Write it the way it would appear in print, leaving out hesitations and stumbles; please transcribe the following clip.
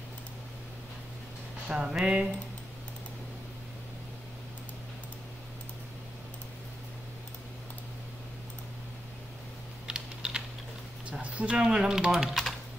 그 다음에 자, 수정을 한번.